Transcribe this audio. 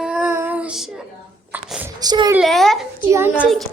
Şöyle yan çek.